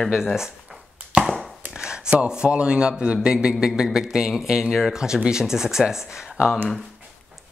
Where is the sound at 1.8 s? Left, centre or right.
Centre.